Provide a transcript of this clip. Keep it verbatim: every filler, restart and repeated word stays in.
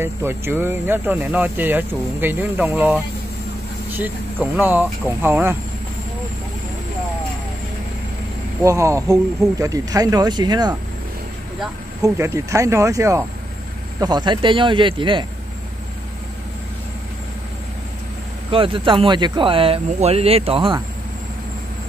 Tuổi chữ nhớ cho nên nó chỉ ở chủ gây đứng trong lo chỉ cũng lo cũng hậu nè. 我哈hu hu cho thì thay thôi xí hết nè, hu cho thì thay thôi xí à, tôi họ thấy tên nhau vậy tí nè, có这咱们就搞哎，木我的当哈。